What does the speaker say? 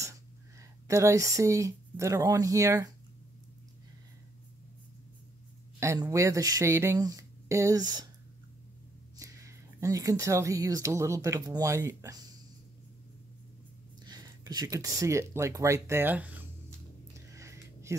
That I see that are on here and where the shading is. And you can tell he used a little bit of white because you could see it like right there.